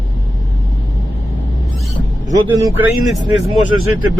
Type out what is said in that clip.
Жоден українець не зможе жити.